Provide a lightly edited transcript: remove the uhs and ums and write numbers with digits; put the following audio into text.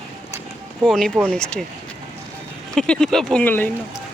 போ, நீ போ நெக்ஸ்ட்டு. போங்க லைனா.